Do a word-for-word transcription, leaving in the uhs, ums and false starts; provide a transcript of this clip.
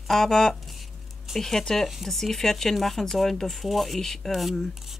Aber ich hätte das Seepferdchen machen sollen, bevor ich ähm,